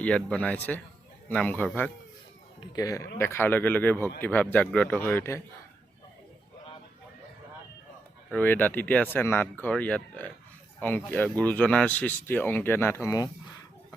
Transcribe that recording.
ইয়াত বনাইছে নামঘৰ ভাগ। গতিকে দেখাৰ লগে লগে ভক্তিভাৱ জাগ্ৰত হৈ উঠে। আৰু এই দাঁতিতে আছে নাটঘৰ। ইয়াত গুৰুজনাৰ সৃষ্টি অংকীয়া নাটসমূহ।